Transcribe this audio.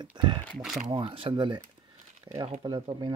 Buksan ko nga, sandali. Kaya ako pala ito.